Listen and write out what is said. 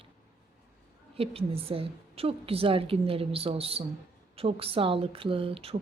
Hepinize çok güzel günlerimiz olsun. Çok sağlıklı, çok